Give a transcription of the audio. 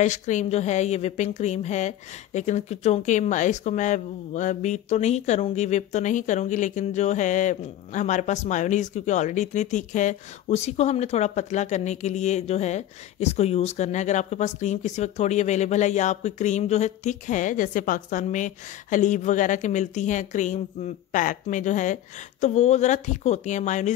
Fresh cream जो है ये व्हिपिंग क्रीम है, लेकिन चूँकि इसको मैं बीट तो नहीं करूँगी, व्हिप तो नहीं करूँगी, लेकिन जो है हमारे पास मायोनीज़ क्योंकि ऑलरेडी इतनी थिक है, उसी को हमने थोड़ा पतला करने के लिए जो है इसको यूज़ करना है। अगर आपके पास क्रीम किसी वक्त थोड़ी अवेलेबल है या आपकी क्रीम जो है थिक है, जैसे पाकिस्तान में हलीब वगैरह के मिलती हैं क्रीम पैक में जो है, तो वो ज़रा थिक होती हैं। मायोनीज़।